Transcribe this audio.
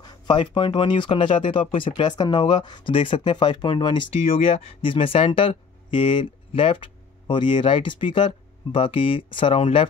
5.1 use करना चाहते हैं तो आपको इसे प्रेस करना होगा। तो देख सकते हैं 5.1 स्टीरियो हो गया, जिसमें सेंटर, ये लेफ्ट और ये राइट स्पीकर, बाकी सराउंड लेफ्ट।